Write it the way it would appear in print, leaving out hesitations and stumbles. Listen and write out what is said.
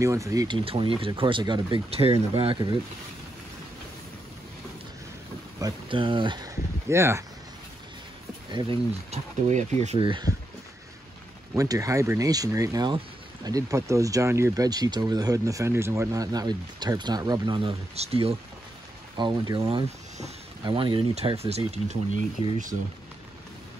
New one for the 1828 because of course I got a big tear in the back of it. But yeah, everything's tucked away up here for winter hibernation right now. I did put those John Deere bed sheets over the hood and the fenders and whatnot, and that way the tarp's not rubbing on the steel all winter long. I want to get a new tarp for this 1828 here, so.